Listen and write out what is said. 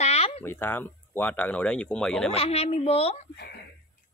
18. 18. Qua trời nội đế như con mì anh em ơi. Là 24.